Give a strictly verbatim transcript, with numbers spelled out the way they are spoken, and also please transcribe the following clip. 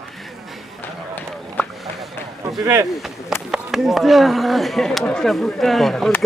Cristiano, porca puttana.